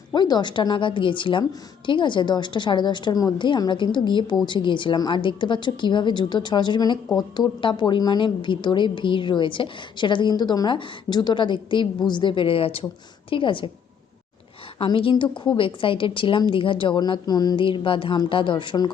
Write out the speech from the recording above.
ওই 10টা নাগাদ গেছিলাম, ঠিক আছে? 10টা 10:30টার মধ্যেই আমরা কিন্তু গিয়ে পৌঁছে গিয়েছিলাম। আর দেখতে পাচ্ছ কীভাবে জুতো ছড়াছড়ি, মানে কতটা পরিমাণে ভিতরে ভিড় রয়েছে সেটাতে কিন্তু তোমরা জুতোটা দেখতেই বুঝতে পেরে গেছো, ঠিক আছে? আমি কিন্তু খুব এক্সাইটেড ছিলাম দীঘার জগন্নাথ মন্দির বা ধামটা দর্শন।